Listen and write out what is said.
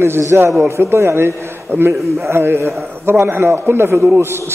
الذهب والفضة. يعني طبعا إحنا قلنا في دروس.